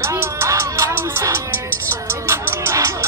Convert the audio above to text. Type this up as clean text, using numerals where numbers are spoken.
Beat, the guy who's singing the beat. And then I made the hook.